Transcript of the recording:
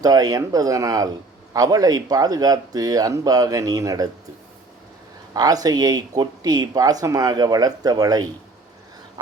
தாய் என்பதனால் அவளை பாதுகாத்து அன்பாக நீ நடத்து. ஆசையை கொட்டி பாசமாக வளர்த்தவளை.